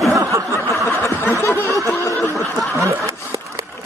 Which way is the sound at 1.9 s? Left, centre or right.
Left.